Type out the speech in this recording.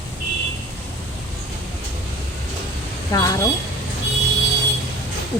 కారం.